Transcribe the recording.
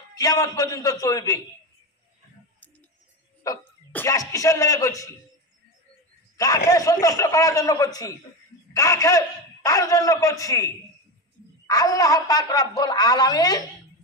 কিয়ামত পর্যন্ত চলবে। তো কিয়াস কিসের লেগে করছি? কাকে সন্তুষ্ট করার জন্য করছি? কাকে তার জন্য করছি? আল্লাহ পাক রব্বুল আলামিন।